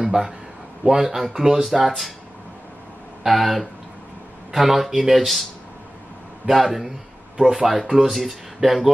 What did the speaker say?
One, and close that Canon Imagegarden profile, close it, then go